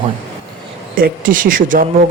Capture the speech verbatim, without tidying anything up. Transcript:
হয়। একটি শিশু জন্ম।